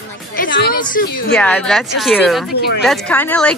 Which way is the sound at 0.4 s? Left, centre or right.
Left.